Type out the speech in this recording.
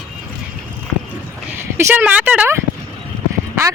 ವಿಶಾಲ್, ಮಾತಾಡೋ. ಆ.